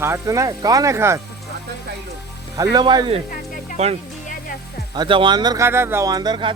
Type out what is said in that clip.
खात नाही का? नाही खात? खाल्लं पाहिजे पण. बिया जास्त. अच्छा, वांदर खातात, वांदर खात.